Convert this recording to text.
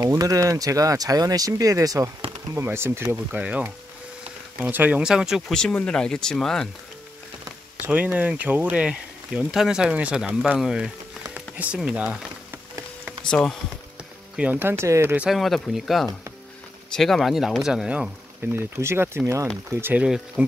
오늘은 제가 자연의 신비에 대해서 한번 말씀드려볼까 해요. 저희 영상을 쭉 보신 분들은 알겠지만 저희는 겨울에 연탄을 사용해서 난방을 했습니다. 그래서 그 연탄재를 사용하다 보니까 재가 많이 나오잖아요. 근데 도시 같으면 그 재를